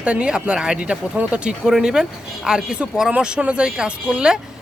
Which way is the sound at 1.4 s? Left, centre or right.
Centre.